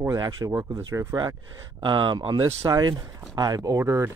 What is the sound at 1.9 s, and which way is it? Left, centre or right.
Speech, right.